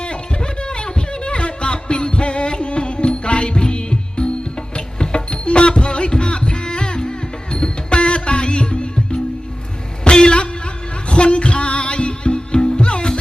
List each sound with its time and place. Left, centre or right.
0.0 s music: left
10.0 s a sound: left
11.1 s music: left